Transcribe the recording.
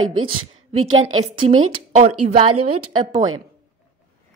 Which we can estimate or evaluate a poem.